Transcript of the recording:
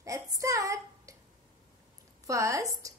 Let's start. First,